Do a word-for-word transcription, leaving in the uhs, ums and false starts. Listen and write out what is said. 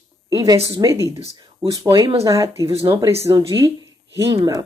Em versos medidos. Os poemas narrativos não precisam de rima.